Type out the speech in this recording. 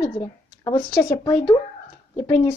Видели? А вот сейчас я пойду и принесу.